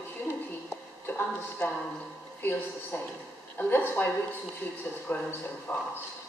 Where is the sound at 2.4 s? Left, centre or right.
Left.